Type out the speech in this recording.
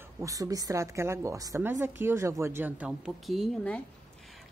O substrato que ela gosta. Mas aqui eu já vou adiantar um pouquinho, né?